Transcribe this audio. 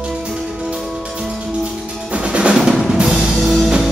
(no speech)